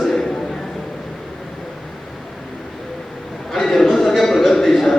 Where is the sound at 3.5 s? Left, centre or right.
Centre.